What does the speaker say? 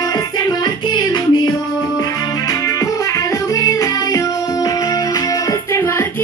Isticmaalkii lumiyo kuwa cadowgiilaayo.